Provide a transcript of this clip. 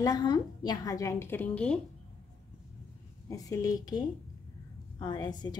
पहला हम यहाँ ज्वाइंट करेंगे, ऐसे लेके और ऐसे।